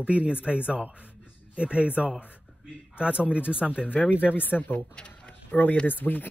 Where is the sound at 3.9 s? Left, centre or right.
Left.